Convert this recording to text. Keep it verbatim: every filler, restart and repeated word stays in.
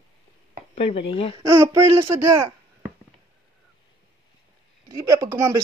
Pearl ba niya? Ah, pearl na sada. Di ba pag kumambay.